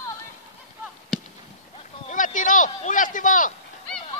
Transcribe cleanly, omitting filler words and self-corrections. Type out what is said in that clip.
Hyvä Tino, lujasti vaan!